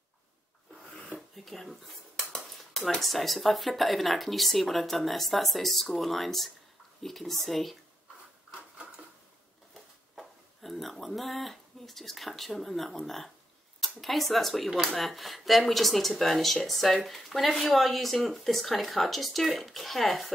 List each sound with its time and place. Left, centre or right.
1.3 s dishes: centre
3.0 s speech: centre
10.1 s speech: centre